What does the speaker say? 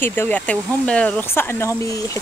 كيبداو يعطيوهم الرخصة انهم.